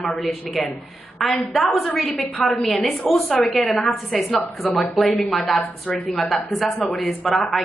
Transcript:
My religion again. And that was a really big part of me. And this also, again, and I have to say, it's not because I'm like blaming my dad for this or anything like that, because that's not what it is. But I